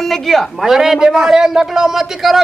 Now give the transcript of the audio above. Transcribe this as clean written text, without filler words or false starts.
ने किया। अरे दिवाले नकलो मत करो।